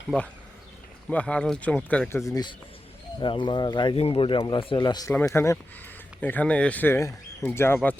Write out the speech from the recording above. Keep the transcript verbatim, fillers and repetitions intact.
বাহ বাহ, আরও চমৎকার একটা জিনিস। আমরা রাইডিং বোর্ডে আমরা চলে আসলাম এখানে। এখানে এসে যা।